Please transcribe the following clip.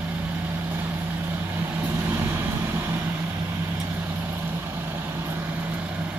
(no speech)